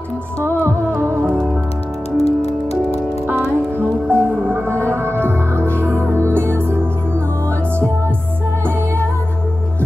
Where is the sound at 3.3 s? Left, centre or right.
Right.